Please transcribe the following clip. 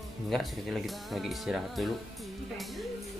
Enggak, si kecil lagi istirahat dulu.